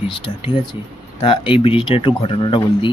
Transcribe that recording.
ব্রিজটা, ঠিক আছে। তা এই ব্রিজটা একটু ঘটনাটা বল দিই।